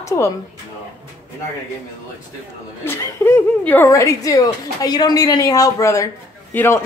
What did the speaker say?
To him. No, you're not going to get me to look stupid on the video. You already do. You don't need any help, brother. You don't.